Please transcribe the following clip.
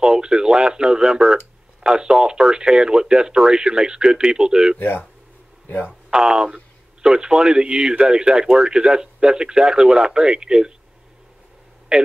Folks is last November I saw firsthand what desperation makes good people do. Yeah. Yeah. So it's funny that you use that exact word because that's exactly what I think is. And